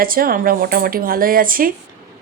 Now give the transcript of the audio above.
আছো, আমরা মোটামুটি ভালোই আছি।